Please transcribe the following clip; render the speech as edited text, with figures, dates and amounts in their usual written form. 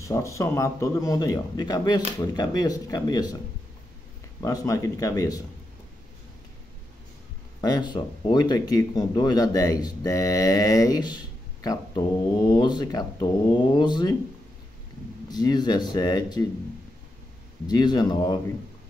Só somar todo mundo aí, ó. De cabeça, pô, de cabeça, de cabeça. Bora somar aqui de cabeça. Olha só, 8 aqui com 2 dá 10. 10, 14, 14, 17, 19,